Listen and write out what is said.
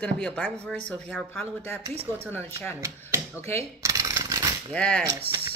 Gonna be a Bible verse, so if you have a problem with that, please go to another channel, okay? Yes.